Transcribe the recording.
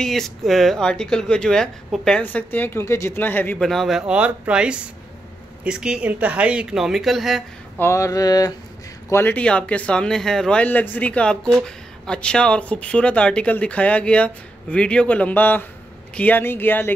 इस आर्टिकल को जो है वो पहन सकते हैं क्योंकि जितना हैवी बना हुआ है और प्राइस इसकी इंतहाई इकनॉमिकल है और क्वालिटी आपके सामने है। रॉयल लग्जरी का आपको अच्छा और ख़ूबसूरत आर्टिकल दिखाया गया, वीडियो को लंबा किया नहीं गया।